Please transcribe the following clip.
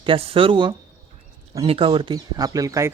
त्या सर्व निकावरती आपल्याला काय.